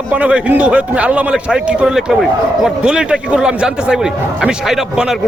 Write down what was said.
রাব্বানা হয়ে হিন্দু হয়ে তুমি আল্লাহ মালিক শাহের কি করে লিখলে বলি? তোমার দলিলটা কি করলো আমি জানতে চাই বলি। আমি সাই রাব্বানার।